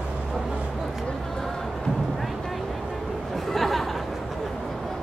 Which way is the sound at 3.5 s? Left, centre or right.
Centre.